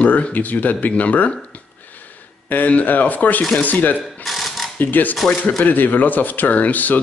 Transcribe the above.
Gives you that big number. And of course you can see that it gets quite repetitive, a lot of turns. So